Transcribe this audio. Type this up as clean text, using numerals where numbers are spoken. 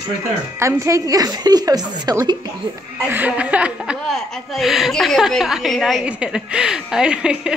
It's right there. I'm taking a video, silly. I got it. What? I thought you were taking a picture. I know you did. I know you.